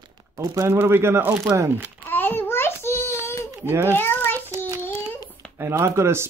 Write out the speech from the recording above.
Open, what are we going to open? Wishes. Yes. Wishes. And I've got a